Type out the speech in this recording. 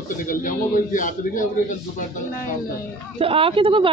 निकल जाऊंगा फिर आते नहीं अपने कल दोपहर तक। तो आपकी तो कोई।